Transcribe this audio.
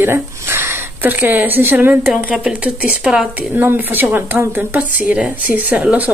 Perché sinceramente ho capelli tutti sparati, non mi facevano tanto impazzire, sì, lo so.